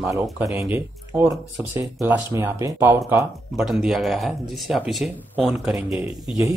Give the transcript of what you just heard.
करेंगे। और सबसे लास्ट में यहाँ पे पावर का बटन दिया गया है जिससे आप इसे ऑन करेंगे। यही।